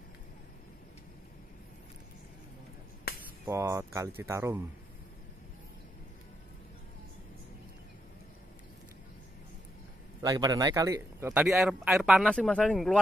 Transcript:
Spot Kali Citarum. Lagi pada naik kali. Tadi air panas sih masalahnya keluar.